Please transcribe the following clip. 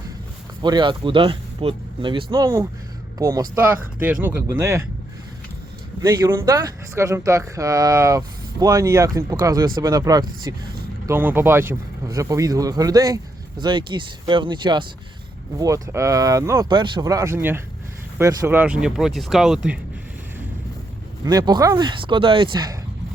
В порядку, да? По навісному, по мостах теж, ну, как бы не ерунда, скажімо так. А в плані, як він показує себе на практиці, то ми побачимо вже по відгуках людей за якийсь певний час. Вот. Ну, перше враження про ті скаути непогане складається.